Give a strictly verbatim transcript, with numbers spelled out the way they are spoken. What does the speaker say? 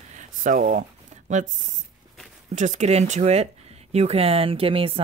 So let's just get into it. You can give me some.